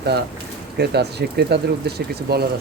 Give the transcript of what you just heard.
ক্রেতা আছে, সেই ক্রেতাদের উদ্দেশ্যে কিছু বলার আছে?